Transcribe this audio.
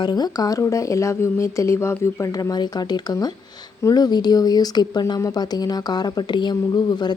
பாருங்கள், காரோட எல்லா வியூமே தெளிவாக வியூ பண்ணுற மாதிரி காட்டியிருக்காங்க. முழு வீடியோவையும் ஸ்கிப் பண்ணாமல் பார்த்தீங்கன்னா காரை பற்றிய முழு விவரத்தை.